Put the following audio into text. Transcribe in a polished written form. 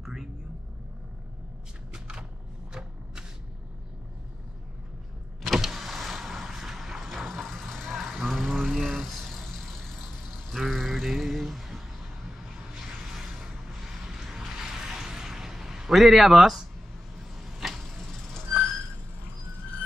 Premium. Oh yes. 30. Pwede diya, boss?